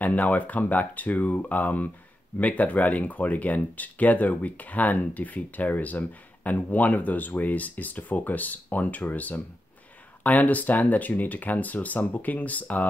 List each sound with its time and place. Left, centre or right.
0.0 s speech: left